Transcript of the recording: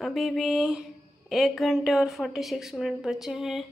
अभी भी 1 घंटे और 46 मिनट बचे हैं।